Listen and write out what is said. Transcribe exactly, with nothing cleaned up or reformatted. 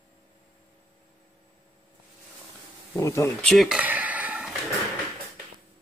Вот он, чек.